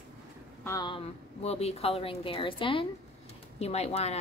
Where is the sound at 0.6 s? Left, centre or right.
Centre.